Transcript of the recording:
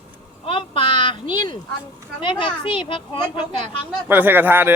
อ้อมป่านิ่น ได้ผักซี่ผักหอมผักกาด ไม่ได้ใช้กระทะเด้อ